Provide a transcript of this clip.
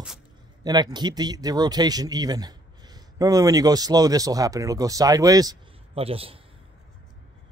And I can keep the rotation even. Normally when you go slow, this will happen. It'll go sideways. Watch this.